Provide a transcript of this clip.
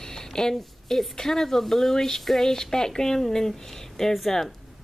And it's kind of a bluish grayish background, and then there's a